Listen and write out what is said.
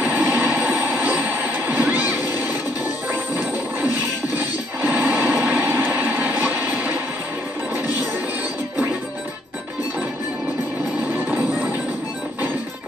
(no speech)